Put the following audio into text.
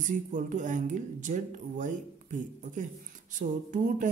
Is equal to angle ZYP. Okay, so 2